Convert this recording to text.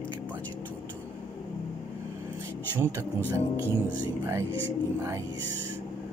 Que pode tudo. Junta com os amiguinhos e mais e mais.